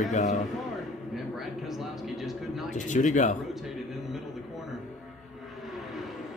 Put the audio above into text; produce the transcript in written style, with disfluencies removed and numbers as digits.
We go. And Brad Keselowski just could not get Just two to go. Rotated in the middle of the corner.